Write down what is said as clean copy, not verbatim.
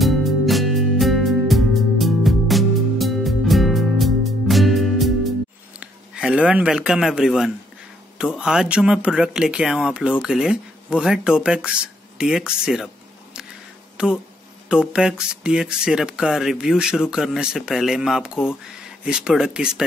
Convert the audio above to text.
Hello and welcome everyone. तो आज जो मैं प्रोडक्ट लेके आया हूँ आप लोगों के लिए वो है टोपेक्स डीएक्स सिरप। तो टोपेक्स डीएक्स सिरप का रिव्यू शुरू करने से पहले मैं आपको इस प्रोडक्ट की